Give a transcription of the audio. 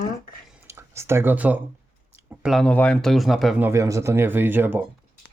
Z tego, co planowałem, to już na pewno wiem, że to nie wyjdzie, bo